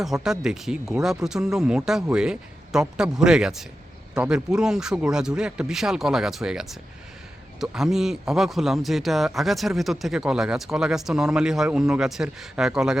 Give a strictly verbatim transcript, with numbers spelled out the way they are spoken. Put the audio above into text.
হঠাৎ দেখি গোড়া প্রচণ্ড মোটা হয়ে টবটা ভরে গেছে। টবের পুরো অংশ গোড়া জুড়ে একটা বিশাল কলা গাছ হয়ে গেছে। তো আমি অবাক হলাম যে এটা আগাছার ভেতর থেকে কলা গাছ। কলা গাছ তো নর্মালি হয় অন্য গাছের কলা।